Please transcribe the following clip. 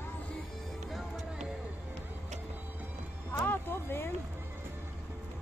Ah, tô vendo.